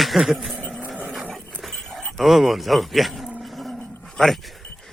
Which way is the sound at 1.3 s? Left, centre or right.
Centre.